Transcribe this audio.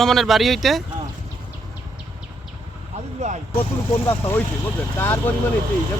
রহমানের বাড়ি হইতে। কতটুকু কোন রাস্তা হয়েছে বুঝলেন, তার পরিমাণে হিসাব।